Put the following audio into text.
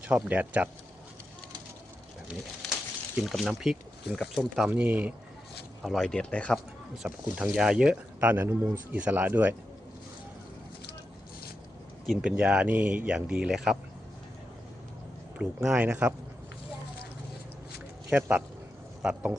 ชอบแดดจัด แบบนี้ กินกับน้ำพริก กินกับส้มตำนี่ อร่อยเด็ดเลยครับสรรพคุณทางยาเยอะต้านอนุมูลอิสระด้วย กินเป็นยานี่อย่างดีเลยครับ ปลูกง่ายนะครับ แค่ตัดตรง